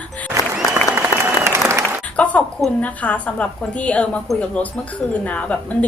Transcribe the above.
ก็ขอบคุณนะคะสำหรับคนที่มาคุยกับโรสเมื่อคืนนะแบบมัน